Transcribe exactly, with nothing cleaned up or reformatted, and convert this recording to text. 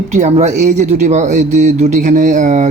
আমরা এই যে দুটি বা- এই দুটি এখানে।